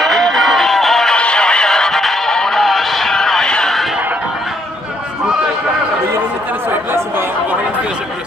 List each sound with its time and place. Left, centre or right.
0.0 s music: centre
1.1 s music: centre
6.7 s chatter: right